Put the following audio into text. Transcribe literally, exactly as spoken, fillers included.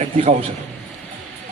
Die gozer.